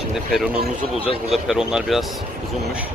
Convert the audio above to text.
Şimdi peronumuzu bulacağız. Burada peronlar biraz uzunmuş.